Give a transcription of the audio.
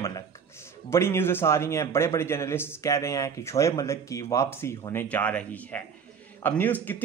मलिक। बड़ी न्यूज़ आ रही हैं, बड़े बड़े जर्नलिस्ट कह रहे हैं कि शोएब मलिक की वापसी होने जा रही है। अब न्यूज़ कितनी